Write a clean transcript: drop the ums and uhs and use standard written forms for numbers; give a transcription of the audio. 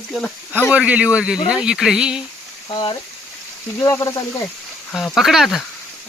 हा, वर गेली, वर गेली. हा, इकडे ही. हा, अरे ती बिळाकडे चालली काय? हा, पकडा आता.